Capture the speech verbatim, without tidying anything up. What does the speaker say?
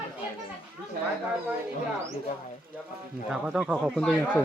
ครับก็ต้องขอขอบคุณเป็นอย่างสูง